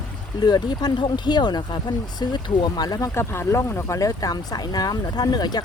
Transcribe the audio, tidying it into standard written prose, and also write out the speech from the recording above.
เรือที่พันท่องเที่ยวนะคะพันซื้อทัวร์มาแล้วพันก็พาล่องเนาะค่ะแล้วตามสายน้ำเนาะถ้าเหนือจาก